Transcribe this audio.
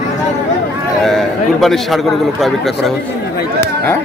কুরবানির ষাঁড় গরুগুলো ক্রয় বিক্রয় করা হচ্ছে। হ্যাঁ।